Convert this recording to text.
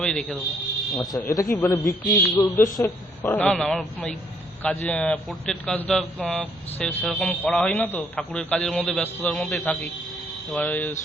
রেখে দেবো। আচ্ছা, এটা কি মানে বিক্রির উদ্দেশ্যে করা? না না, আমার এই কাজ পোর্ট্রেট কাজটা সেরকম করা হয় না তো, ঠাকুরের কাজের মধ্যে ব্যস্ততার মধ্যেই থাকি। এবারে।